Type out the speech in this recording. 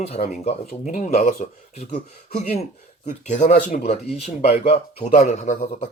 사람인가? 그래서 우르르 나갔어. 그래서 그 흑인 그 계산하시는 분한테 이 신발과 조단을 하나 사서 딱.